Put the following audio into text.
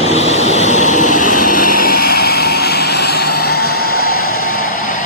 (no speech)